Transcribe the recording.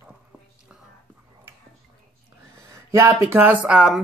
Yeah, because